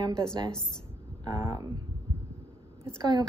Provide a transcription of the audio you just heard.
Own business. It's going okay.